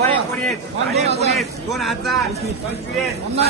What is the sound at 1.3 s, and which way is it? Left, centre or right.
Speech, centre.